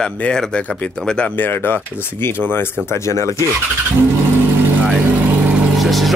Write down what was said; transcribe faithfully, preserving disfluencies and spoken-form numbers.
Dar merda, capitão. Vai dar merda, ó. Fazer o seguinte, vamos dar uma esquentadinha nela aqui. Ai.